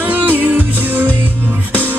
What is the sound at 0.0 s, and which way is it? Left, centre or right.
Music, right.